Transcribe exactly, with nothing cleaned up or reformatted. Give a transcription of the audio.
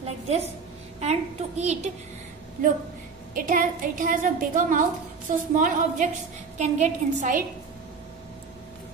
Like this. And to eat, look, it has it has a bigger mouth, so small objects can get inside.